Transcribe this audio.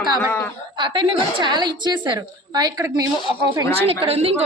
కాబట్టి అతన్ని కూడా చాలా ఇచ్చేశారు. ఇక్కడ మేము ఒక ఫంక్షన్ ఇక్కడ ఉంది, ఇంకో.